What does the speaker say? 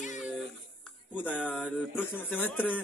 Puta, el próximo semestre.